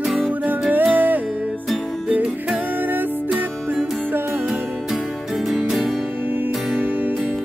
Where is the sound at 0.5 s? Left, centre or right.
Right.